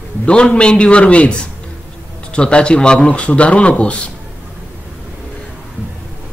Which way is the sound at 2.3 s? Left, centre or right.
Centre.